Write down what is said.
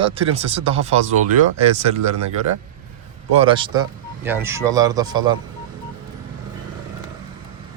Trim sesi daha fazla oluyor E serilerine göre. Bu araçta yani şuralarda falan.